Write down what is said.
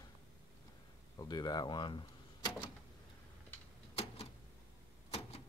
We'll do that one.